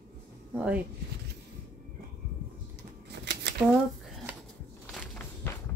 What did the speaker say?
Like, book.